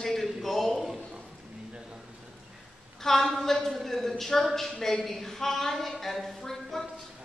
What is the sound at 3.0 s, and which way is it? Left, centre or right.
A woman's voice, centre.